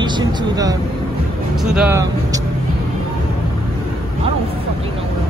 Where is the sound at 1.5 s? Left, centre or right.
Centre.